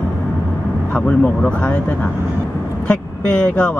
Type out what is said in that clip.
밥을 먹으러 가야 되나. 택배가.